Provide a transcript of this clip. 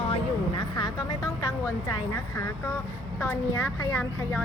อยู่นะคะ ก็ไม่ต้องกังวลใจนะคะ ก็ตอนนี้พยายามทยอย